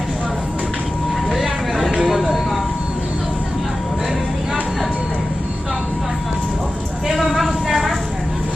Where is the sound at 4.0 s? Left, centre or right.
Centre.